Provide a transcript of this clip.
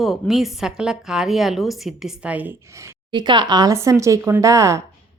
మీ సకల కార్యాలు సిద్ధిస్తాయి. ఇక ఆలస్యం చేయకుండా.